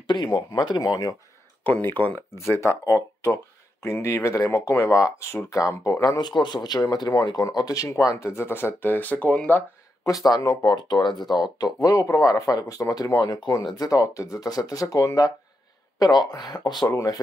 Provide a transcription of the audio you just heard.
Primo matrimonio con Nikon Z8, quindi vedremo come va sul campo. L'anno scorso facevo i matrimoni con 850 e Z7 seconda, quest'anno porto la Z8. Volevo provare a fare questo matrimonio con Z8 e Z7 seconda, però ho solo un.